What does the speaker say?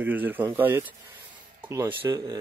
Gözleri falan gayet kullanışlı.